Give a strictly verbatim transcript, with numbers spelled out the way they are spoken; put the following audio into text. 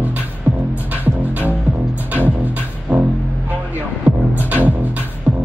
Coño.